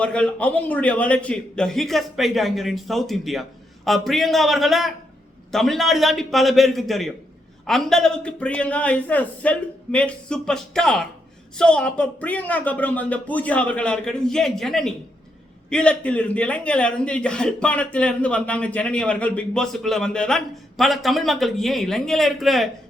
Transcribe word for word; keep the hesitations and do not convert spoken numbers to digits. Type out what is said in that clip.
அவர்கள் அவங்களுடைய வளர்ச்சி, the biggest paid anchor in South India. Priyanka அவர்களை தமிழ்நாடு தாண்டி பல பேருக்கு தெரியும். அந்த அளவுக்கு Priyanka is a self made super star. So அப்போ பிரியங்காக்கு அப்புறம் அந்த பூஜா அவர்களாக இருக்கட்டும், ஏன் ஜனனி, ஈழத்திலிருந்து, இலங்கையிலிருந்து, யாழ்ப்பாணத்திலிருந்து வந்தாங்க ஜனனி அவர்கள். பிக் பாஸுக்குள்ள வந்ததுதான் பல தமிழ் மக்களுக்கு, ஏன் இலங்கையில இருக்கிற.